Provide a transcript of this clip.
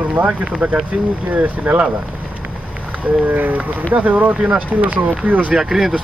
Τουρνουά και στον Μπεκατσίνι και στην Ελλάδα. Προσωπικά θεωρώ ότι ένας σκύλος ο οποίος διακρίνεται.